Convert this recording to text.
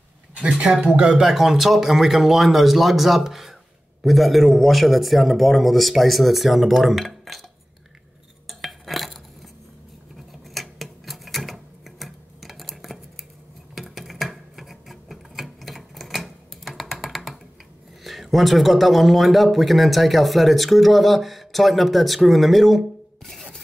The cap will go back on top and we can line those lugs up with that little washer that's down the bottom, or the spacer that's down the bottom. Once we've got that one lined up, we can then take our flathead screwdriver, tighten up that screw in the middle.